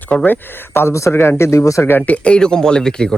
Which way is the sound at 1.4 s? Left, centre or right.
Left.